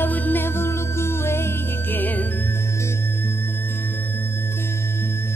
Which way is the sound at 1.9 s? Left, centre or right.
Left.